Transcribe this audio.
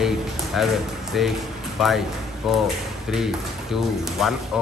8 7 6 5 4 3 2 1.